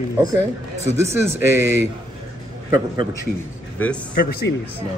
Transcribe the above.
Okay. So this is a pepperoncinis. This? Pepperoncinis. No.